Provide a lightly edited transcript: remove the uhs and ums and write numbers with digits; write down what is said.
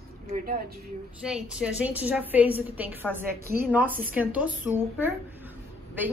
Verdade, viu? Gente, a gente já fez o que tem que fazer aqui. Nossa, esquentou super. Bem.